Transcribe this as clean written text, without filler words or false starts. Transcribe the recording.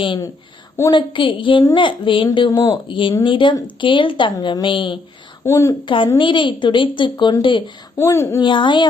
உனக்கு என்ன வேண்டுமோ என்னிடம் கேள் தங்கமே. உன் கண்ணீரை துடைத்து கொண்டு உன் நியாய.